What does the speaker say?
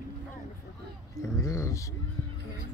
There it is.